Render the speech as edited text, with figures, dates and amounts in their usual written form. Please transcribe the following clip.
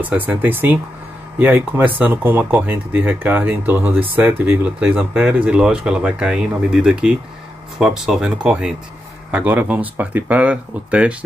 65, e aí começando com uma corrente de recarga em torno de 7,3 amperes, e lógico, ela vai caindo à medida que for absorvendo corrente. Agora vamos partir para o teste.